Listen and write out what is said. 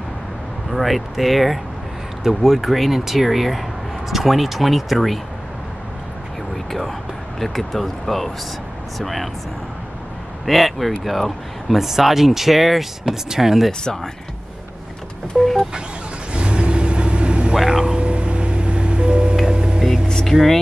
Right there, the wood grain interior. It's 2023. Here we go. Look at those Bose surround sound. There we go. Massaging chairs. Let's turn this on. Wow. Got the big screen.